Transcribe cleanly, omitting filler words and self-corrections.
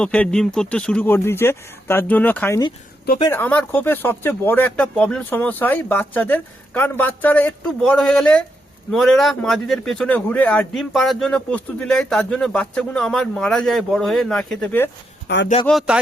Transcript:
ফের ডিম করতে শুরু করে দিয়েছে, তার জন্য খাইনি। তো ফের আমার খোপে সবচেয়ে বড় একটা প্রবলেম সমস্যা হয় বাচ্চাদের, কারণ বাচ্চারা একটু বড় হয়ে গেলে নরেরা মাদিদের পেছনে ঘুরে আর ডিম পাড়ার জন্য প্রস্তুতি নেয়, তার জন্য বাচ্চাগুলো আমার মারা যায় বড় হয়ে না খেতে পেয়ে। আর দেখো তাই।